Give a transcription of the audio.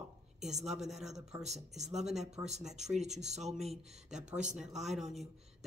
Is loving that other person, is loving that person that treated you so mean, that person that lied on you,